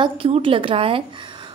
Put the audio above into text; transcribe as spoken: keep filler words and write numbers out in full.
Cute लग रहा है।